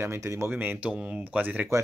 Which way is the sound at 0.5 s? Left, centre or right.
Right.